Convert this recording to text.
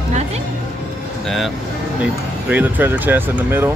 Nothing? No. Need 3 of the treasure chests in the middle.